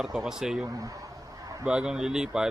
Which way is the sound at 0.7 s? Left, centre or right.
Right.